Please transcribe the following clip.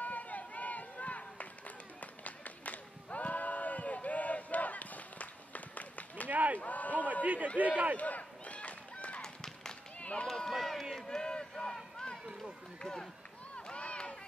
Меняй! Думай, двигай, двигай! Да посмотри!